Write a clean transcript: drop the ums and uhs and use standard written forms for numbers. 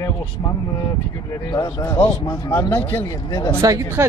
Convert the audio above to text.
Османлы фигюрлери. Да, да, Осман фигюрлери. Андан келген, не да. Сагит.